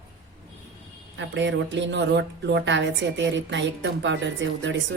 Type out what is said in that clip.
આપણે રોટલીનો લોટ આવે છે તે રીતના એકદમ પાવડર જેવું દળીશું.